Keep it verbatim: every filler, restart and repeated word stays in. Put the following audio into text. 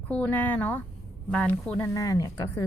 คู่หน้าเนาะบานคู่ด้านหน้าเนี่ยก็คือ